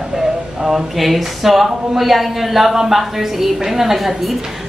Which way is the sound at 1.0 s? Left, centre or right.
Centre.